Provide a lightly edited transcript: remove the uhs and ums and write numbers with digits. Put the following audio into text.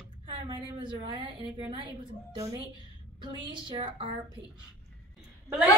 Hi, my name is Zariah, and if you're not able to donate, please share our page.